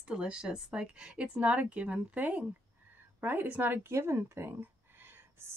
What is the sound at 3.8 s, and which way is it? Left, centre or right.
Speech, right.